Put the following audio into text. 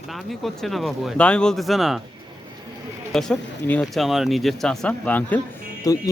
দামই করছে না বাবু। দামি বলতেছে না। দর্শক, ইনি হচ্ছে আমার নিজের চাচা বা আঙ্কেল। তো।